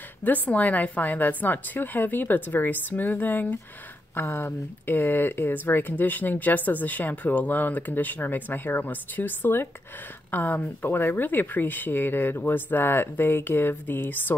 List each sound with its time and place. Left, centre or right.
0.2 s speech: left